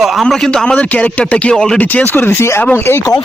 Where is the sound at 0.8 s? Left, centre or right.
Left.